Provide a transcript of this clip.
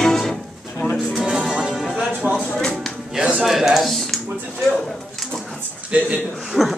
Is that 12 string? Yes, it is. What's it do? It.